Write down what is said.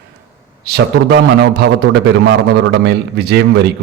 ശത്രുതാ മനോഭാവത്തോടെ പെരുമാറുന്നവരുടെ മേൽ വിജയം വരിക്കുക.